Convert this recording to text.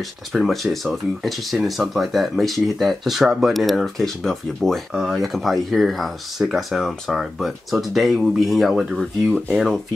That's pretty much it. So if you're interested in something like that, make sure you hit that subscribe button and that notification bell for your boy. Y'all can probably hear how sick I sound. I'm sorry, but so today we'll be hitting y'all with the review and on.